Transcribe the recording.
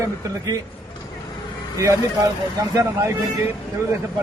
మిత్రులకి, ఈ అన్ని జనసేన నాయకులకి, తెలుగుదేశం పార్టీ.